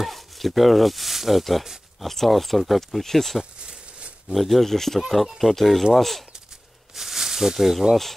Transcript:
Теперь уже это, осталось только отключиться в надежде, что кто-то из вас.